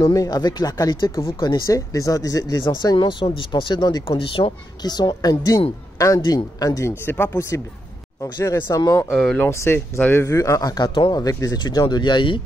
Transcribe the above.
Avec la qualité que vous connaissez, les enseignements sont dispensés dans des conditions qui sont indignes, indignes, indignes. C'est pas possible. Donc j'ai récemment lancé, vous avez vu, un hackathon avec des étudiants de l'IAI.